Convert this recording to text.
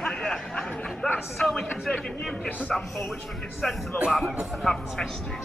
Yeah. That's so we can take a mucus sample which we can send to the lab and have tested.